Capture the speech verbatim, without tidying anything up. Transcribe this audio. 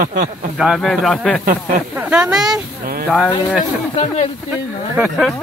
ダメダメ。ダメ。ダメ。さんがいるっていうの。